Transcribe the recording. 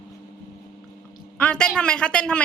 เต้นทำไมคะ เต้นทำไม